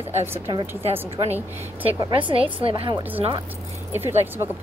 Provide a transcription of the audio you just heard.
Of September 2020. Take what resonates and leave behind what does not. If you'd like to book a